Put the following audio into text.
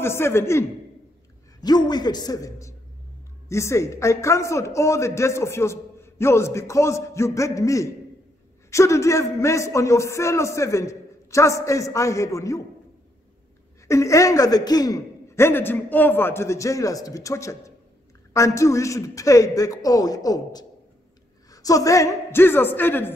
The servant in. "You wicked servant," he said, "I cancelled all the debts of yours because you begged me. Shouldn't you have mercy on your fellow servant just as I had on you?" In anger, the king handed him over to the jailers to be tortured until he should pay back all he owed. So then Jesus added